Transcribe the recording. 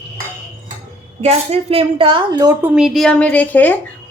গ্যাসের ফ্লেমটা low to মিডিয়ামে রেখে।